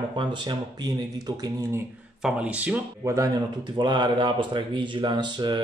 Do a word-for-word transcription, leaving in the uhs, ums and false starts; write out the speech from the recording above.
Quando siamo pieni di tokenini fa malissimo. Guadagnano tutti volare, Double Strike, Vigilance.